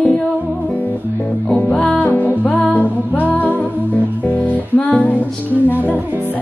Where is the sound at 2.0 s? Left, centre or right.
Left.